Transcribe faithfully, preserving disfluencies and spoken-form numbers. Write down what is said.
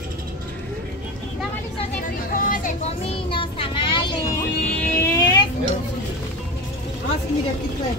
Tamalitos de frijol, de cominos, tamales. Ah, sí, mira, aquí trae.